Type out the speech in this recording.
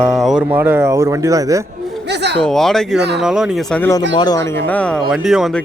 அவர் மாடு, அவர் வண்டி தான் இது. ஸோ வாடகைக்கு வேணும்னாலும் நீங்கள் சந்தையில் வந்து மாடு வாங்கினீங்கன்னா வண்டியும் வந்து.